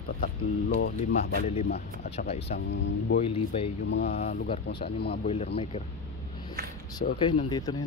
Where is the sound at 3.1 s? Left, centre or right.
Left.